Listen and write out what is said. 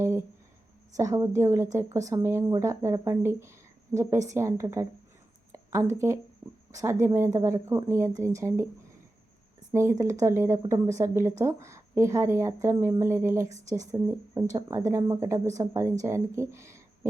సహ ఉద్యోగులతో ఎక్కువ సమయం కూడా గడపండి అని చెప్పేసి అంటుంటాడు. అందుకే సాధ్యమైనంత వరకు నియంత్రించండి. స్నేహితులతో లేదా కుటుంబ సభ్యులతో విహారయాత్ర మిమ్మల్ని రిలాక్స్ చేస్తుంది. కొంచెం అదనంగా డబ్బు సంపాదించడానికి.